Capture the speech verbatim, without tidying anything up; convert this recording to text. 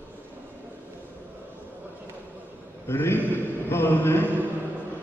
Ring wolny.